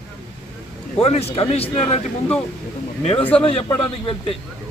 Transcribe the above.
Police commissionerate ముందు నిరసన చెప్పడానికి వెళ్తే.